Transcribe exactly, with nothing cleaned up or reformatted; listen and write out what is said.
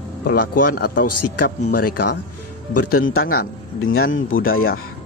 Perlakuan atau sikap mereka bertentangan dengan budaya.